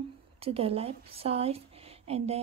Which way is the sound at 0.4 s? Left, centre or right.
Centre.